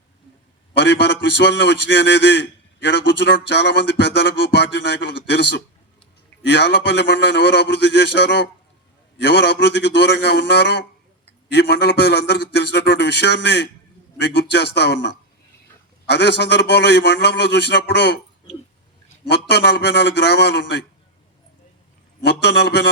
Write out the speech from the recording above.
మరి మన కృషి వల్లనే వచ్చినాయి అనేది ఇక్కడ కూర్చున్న చాలా మంది పెద్దలకు, పార్టీ నాయకులకు తెలుసు. ఈ ఆళ్లపల్లి మండలాన్ని ఎవరు అభివృద్ధి చేశారో, ఎవరు అభివృద్ధికి దూరంగా ఉన్నారో ఈ మండల ప్రజలందరికీ తెలిసినటువంటి విషయాన్ని మీకు గుర్తు చేస్తా ఉన్నా. అదే సందర్భంలో ఈ మండలంలో చూసినప్పుడు మొత్తం 44 గ్రామాలు ఉన్నాయి. మొత్తం 44.